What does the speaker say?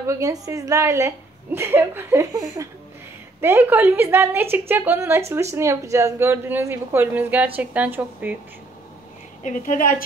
Bugün sizlerle dev kolimizden ne çıkacak onun açılışını yapacağız. Gördüğünüz gibi kolimiz gerçekten çok büyük. Evet, hadi aç.